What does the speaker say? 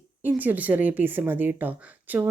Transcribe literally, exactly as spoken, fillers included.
ഇഞ്ചി ഒരു ചെറിയ പീസ് മതി കേട്ടോ. ചുവ.